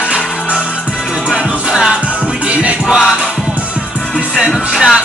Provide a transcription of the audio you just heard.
The world don't stop, we get that guap. We set up shop.